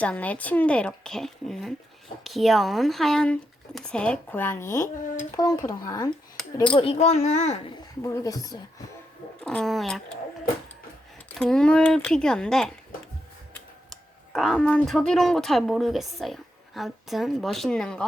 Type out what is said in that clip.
않나요? 침대 이렇게 있는 귀여운 하얀색 고양이, 포동포동한. 그리고 이거는 모르겠어요. 동물 피규어인데 까만, 저도 이런 거 잘 모르겠어요. 아무튼 멋있는 거.